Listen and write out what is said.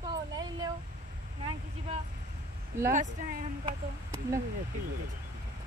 तो ले लो ना किसी बा। ला। कष्ट है हमका तो। ला।